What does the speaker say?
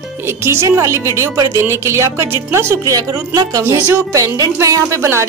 Kitchen वाली video पर देने के लिए आपका जितना शुक्रिया करूँ उतना कम है। ये जो पेंडेंट मैं यहाँ पे बना